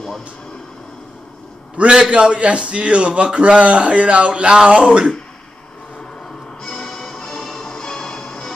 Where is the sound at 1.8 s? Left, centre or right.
Right.